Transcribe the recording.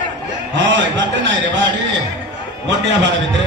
ହଁ, ଏ ବାଟେ ନାଇଁ ରେ ବାଡ଼ି। ମଣ୍ଡିଆପାଡ଼ା ଭିତରେ।